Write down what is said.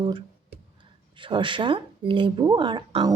শসা, লেবু আর আঙুর।